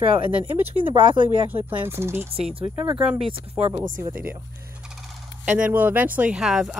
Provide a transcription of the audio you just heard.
And then in between the broccoli, we actually planted some beet seeds. We've never grown beets before, but we'll see what they do. And then we'll eventually have